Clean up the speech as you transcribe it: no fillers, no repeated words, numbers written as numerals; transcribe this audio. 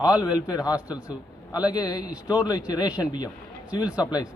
All welfare hostels, అలాగే ఈ స్టోర్లో ఇచ్చే రేషన్ బియ్యం, సివిల్ సప్లైస్.